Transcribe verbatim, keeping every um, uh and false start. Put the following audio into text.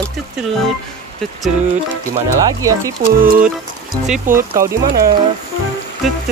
Tuturut, tuturut. Di mana lagi ya siput? Siput, kau di mana?